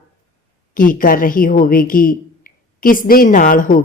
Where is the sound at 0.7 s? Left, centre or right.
Left.